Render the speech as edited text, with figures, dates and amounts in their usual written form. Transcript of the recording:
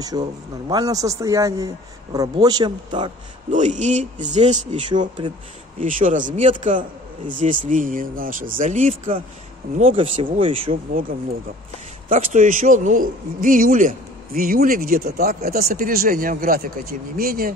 Еще в нормальном состоянии, в рабочем, так. Ну и здесь еще разметка, здесь линия наша, заливка, много всего еще, много-много. Так что еще, ну, в июле где-то так, это с опережением графика, тем не менее.